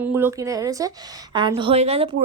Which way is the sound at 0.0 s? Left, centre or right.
Centre.